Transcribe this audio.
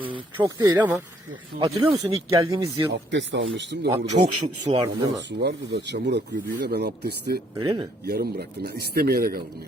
Çok değil ama hatırlıyor musun ilk geldiğimiz yıl? Abdest almıştım da burada. Çok su vardı değil mi? Ama su vardı da çamur akıyordu yine. Ben abdesti Öyle mi? yarım bıraktım. Yani istemeyerek aldım.